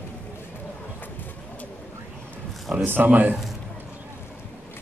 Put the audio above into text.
Ale sama.